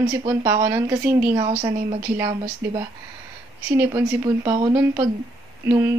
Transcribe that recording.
Sipon pa ako nun kasi hindi nga ako sanay maghilamos, 'di ba? Sinipon-sipon pa ako nun pag nung